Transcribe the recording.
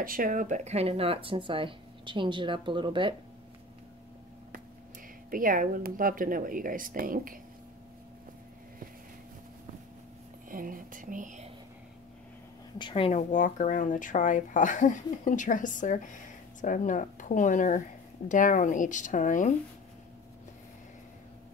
Show, but kind of not since I changed it up a little bit. But yeah, I would love to know what you guys think. And to me, I'm trying to walk around the tripod and dresser so I'm not pulling her down each time.